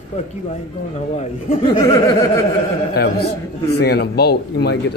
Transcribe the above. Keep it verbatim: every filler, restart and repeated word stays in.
Fuck you, I ain't going to Hawaii. Have seeing a boat, you might get to.